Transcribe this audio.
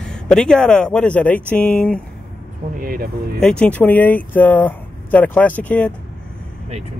But he got a, what is that, 18? 28, I believe. 1828. Is that a classic head? Matron.